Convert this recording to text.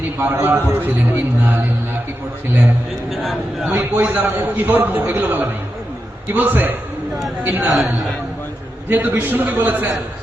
বারবার পড়ছিলেন ইন্না লিল্লাহ। কি পড়ছিলেন? মুই কই যাবো, কি করবো, এগুলো বলে নাই। কি বলছে? ইন্না লিল্লাহ। যেহেতু বিশ্বনবী বলেছেন।